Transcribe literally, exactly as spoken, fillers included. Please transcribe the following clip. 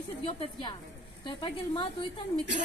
Είχε δύο παιδιά. Το επάγγελμά του ήταν μικρό.